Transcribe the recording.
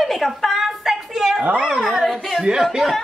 Make a fine, sexy ass man out of this. Yeah.